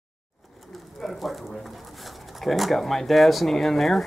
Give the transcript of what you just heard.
Okay, got my Dazzne in there.